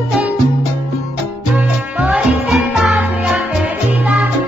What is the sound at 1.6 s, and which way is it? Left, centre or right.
Music, centre.